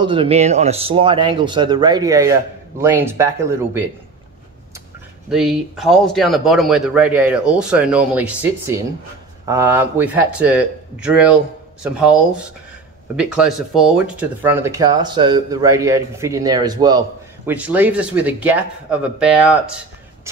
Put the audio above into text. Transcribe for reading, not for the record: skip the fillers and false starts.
Welded them in on a slight angle so the radiator leans back a little bit. The holes down the bottom where the radiator also normally sits in, we've had to drill some holes a bit closer forward to the front of the car so the radiator can fit in there as well, which leaves us with a gap of about